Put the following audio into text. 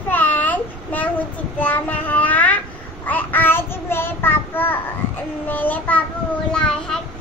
Friend, मैं हूँ चित्रा मेहरा और आज मेरे पापा बोला है।